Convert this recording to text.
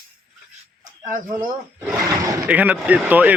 আজ হলো এখানে তো।